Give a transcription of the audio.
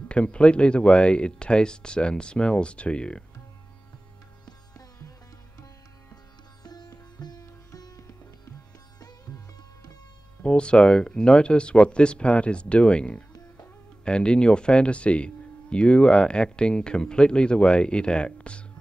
Completely the way it tastes and smells to you. Also, notice what this part is doing, and in your fantasy, you are acting completely the way it acts.